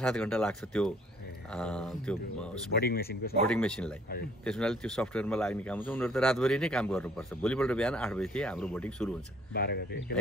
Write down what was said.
7 घन्टा लाग्छ त्यो भोटिङ मेसिनलाई। त्यस हुनाले त्यो सफ्टवेयरमा लाग्ने काम हुन्छ। उनीहरू त रातभरि नै काम गर्नुपर्छ। भोलिपल्ट बिहान 8 बजीदेखि हाम्रो भोटिङ सुरु हुन्छ। 12 गते।